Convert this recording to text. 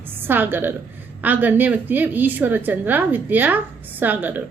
ಸಾಗರರು. ಆ ಗಣ್ಯ ವ್ಯಕ್ತಿಯೇ ಈಶ್ವರಚಂದ್ರ ವಿದ್ಯಾಸಾಗರರು.